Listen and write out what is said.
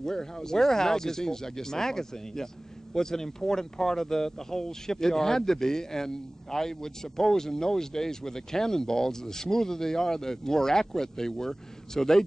Warehouses, magazines, I guess. Magazines. Yeah. Was an important part of the whole shipyard. It had to be, and I would suppose in those days with the cannonballs, the smoother they are, the more accurate they were. So they